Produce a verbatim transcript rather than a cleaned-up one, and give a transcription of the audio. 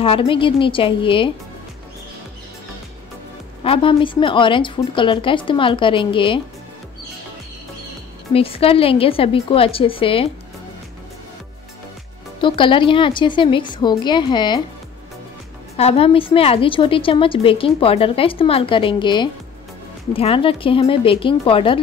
धार में गिरनी चाहिए। अब हम इसमें orange food colour का इस्तेमाल करेंगे। मिक्स कर लेंगे सभी को अच्छे से। तो कलर यहाँ अच्छे से मिक्स हो गया है। अब हम इसमें आधी छोटी चम्मच बेकिंग पाउडर का इस्तेमाल करेंगे। ध्यान रखें, हमें बेकिंग पाउडर।